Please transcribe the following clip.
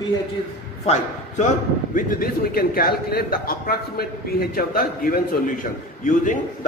pH is 5. So with this we can calculate the approximate pH of the given solution using the